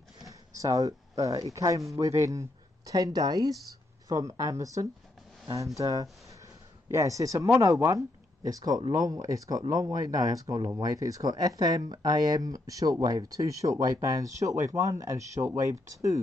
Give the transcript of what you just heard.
So it came within 10 days from Amazon, and yes, it's a mono one. It's got long wave. No, it hasn't got long wave. It's got FM, AM, shortwave, two shortwave bands, shortwave 1 and shortwave 2.